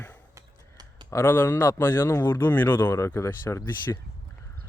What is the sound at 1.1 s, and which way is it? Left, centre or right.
Speech, centre.